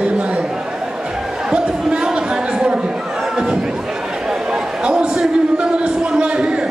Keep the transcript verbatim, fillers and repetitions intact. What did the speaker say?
But the formaldehyde is working. I want to see if you remember this one right here.